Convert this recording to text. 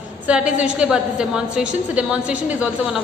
So that is usually about this demonstration. So demonstration is also one of